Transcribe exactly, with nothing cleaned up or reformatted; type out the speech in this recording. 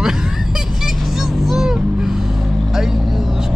Jesus! Ai, Jesus.